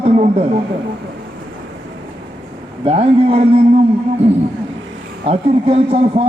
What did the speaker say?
ഉണ്ട്. ബാങ്കുകളിൽ നിന്നും അഗ്രികൾച്ചർ.